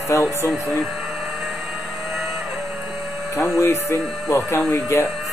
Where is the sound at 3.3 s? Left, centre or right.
Left.